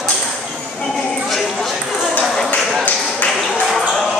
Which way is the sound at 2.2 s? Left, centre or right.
Centre.